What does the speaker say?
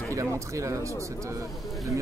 Il a montré là, sur cette demi.